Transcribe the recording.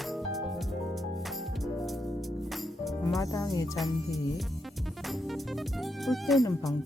앞마당의 잔디 풀 떼는 방법.